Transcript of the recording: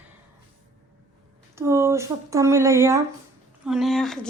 তো সবটা মিলাইয়া অনেক।